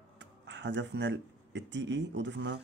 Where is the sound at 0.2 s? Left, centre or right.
Right.